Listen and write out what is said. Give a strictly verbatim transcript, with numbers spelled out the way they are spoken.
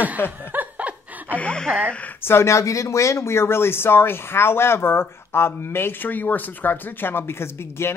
I love her. So now if you didn't win, we are really sorry. However, uh, make sure you are subscribed to the channel because beginning